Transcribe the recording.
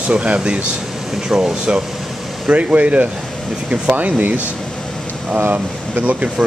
Also have these controls. So great way to, if you can find these. I've been looking for